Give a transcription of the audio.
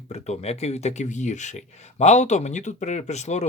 Притом, як і так і в гірший. Мало того, мені тут прийшло.